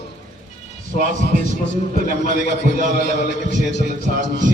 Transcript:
శ్వాస తీసుకుంటూ నెమ్మదిగా భుజాల లెవెల్కి చేతులు చాచి.